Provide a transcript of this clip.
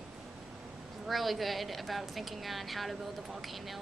Really good about thinking on how to build a volcano.